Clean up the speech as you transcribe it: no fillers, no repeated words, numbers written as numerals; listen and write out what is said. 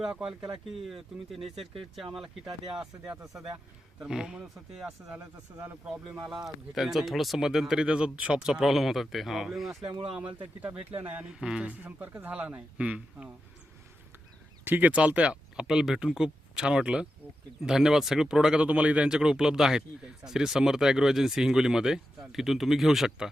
वेळा कॉल केला की तुम्ही ते नेचर केअरचे आम्हाला किटा द्या, असं द्या, तसं द्या. तर भाऊ म्हणत होते असं झालं, तसं झालं, प्रॉब्लेम आला, भेटल्या नाही. त्यांचं थोडंसं मध्यंतरी त्याचा शॉपचा प्रॉब्लेम होता ते. हां. प्रॉब्लेम असल्यामुळं आम्हाला त्या किटा भेटल्या नाही आणि तुमच्याशी संपर्क झाला नाही. ठीक आहे, चालतंय. आपल्याला भेटून खूप छान वाटलं. ओके. धन्यवाद. सगळे प्रोडक्ट आता तुम्हाला इथे यांच्याकडे उपलब्ध आहेत. ठीक आहे, चालेल. श्री समर्थ ॲग्रो एजन्सी हिंगोलीमध्ये. चालेल. तिथून तुम्ही घेऊ शकता.